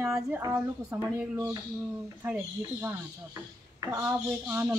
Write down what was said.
आज आप लोग को समणी एक लोक थड़िया गीत गाणा छौ, तो आप वेक आनंद।